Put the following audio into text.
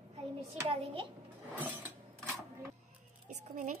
हरी मिर्ची डालेंगे। इसको मैंने।